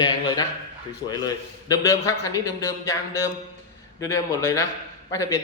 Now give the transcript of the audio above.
ดงเลยนะ สวยๆเลย เดิมๆครับคันนี้เดิมๆยางเดิม เดิมๆหมดเลยนะป้ายทะเบียน